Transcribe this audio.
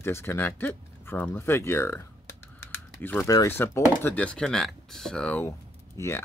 Disconnect it from the figure. These were very simple to disconnect, so yeah.